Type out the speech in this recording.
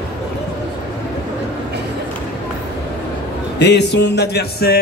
Et son adversaire.